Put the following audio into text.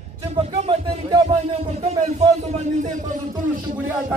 چې په کومه طریقه باندې، په کوم الفاظو باندې زه تاسو ټولو شکریه ادا.